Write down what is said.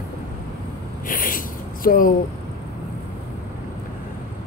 So.